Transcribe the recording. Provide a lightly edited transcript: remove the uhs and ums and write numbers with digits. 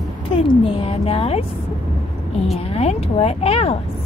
Bananas. And what else?